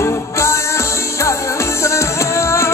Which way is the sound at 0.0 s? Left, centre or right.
Left.